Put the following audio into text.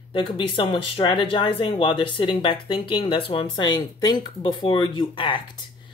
There could be someone strategizing while they're sitting back thinking. That's why I'm saying think before you act.